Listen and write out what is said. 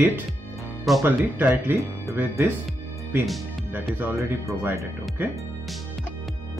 It properly tightly with this pin that is already provided. Okay.